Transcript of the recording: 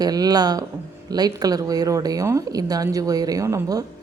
எல்லா light colour ஒயரோடையும் இந்த 5 ஒயரையும் நம்ம.